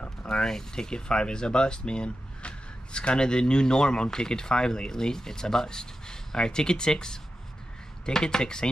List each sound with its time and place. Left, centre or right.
0.3 s speech: centre